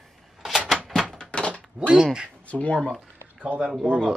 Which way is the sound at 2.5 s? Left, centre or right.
Left.